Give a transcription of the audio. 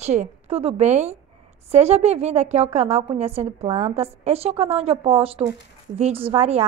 Tudo bem? Seja bem-vindo aqui ao canal Conhecendo Plantas. Este é um canal onde eu posto vídeos variados.